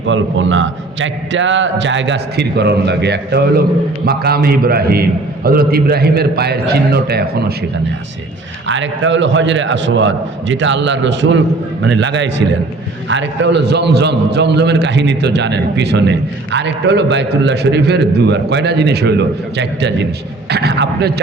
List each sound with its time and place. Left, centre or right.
0.0 s a man's voice: right
8.6 s a man's voice: right